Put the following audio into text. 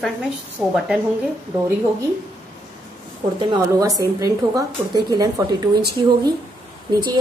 Front में 4 button होंगे, डोरी होगी। कुर्ते में all over same print होगा। कुर्ते की लेंथ 42 इंच की होगी। नीचे।